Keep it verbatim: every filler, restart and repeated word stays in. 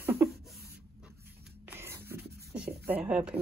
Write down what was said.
They're helping.